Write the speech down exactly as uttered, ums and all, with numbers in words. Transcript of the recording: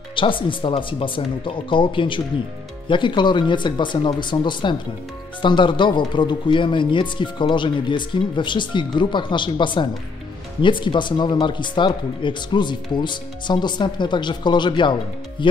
Czas instalacji basenu to około pięciu dni. Jakie kolory niecek basenowych są dostępne? Standardowo produkujemy niecki w kolorze niebieskim we wszystkich grupach naszych basenów. Niecki basenowe marki Starpool i Exclusive Pools są dostępne także w kolorze białym.